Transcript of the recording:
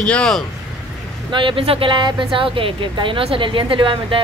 No, yo pienso que él había pensado que cayéndose el diente le iba a meter.